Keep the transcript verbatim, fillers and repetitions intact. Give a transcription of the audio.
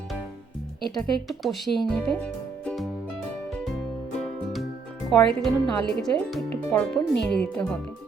এটাকে একটু কষিয়ে নেবে, কড়াইতে যেন না লেগে যায় একটু পরপর নেড়ে দিতে হবে।